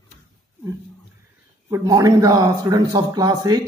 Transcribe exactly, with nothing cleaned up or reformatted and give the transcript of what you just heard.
Good morning, the students of class eight.